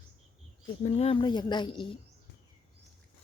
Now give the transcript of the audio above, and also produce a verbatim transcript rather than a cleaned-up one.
เกดมันงามแล้วอยากได้อีก